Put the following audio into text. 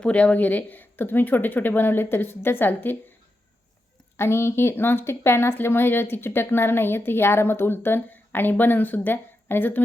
पुऱ्या वगैरे, तर तुम्ही छोटे छोटे बनवले तरीसुद्धा चालतील. आणि ही नॉनस्टिक पॅन असल्यामुळे ह्याच्यावरती चिटकणार नाही आहे, तर ही आरामात उलतन आणि बननसुद्धा. आणि जर तुम्ही